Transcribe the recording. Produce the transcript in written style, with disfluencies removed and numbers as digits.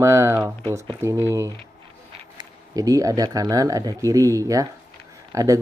Tuh seperti ini. Jadi ada kanan, ada kiri ya. Ada.